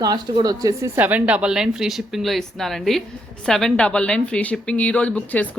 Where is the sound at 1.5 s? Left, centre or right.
Centre.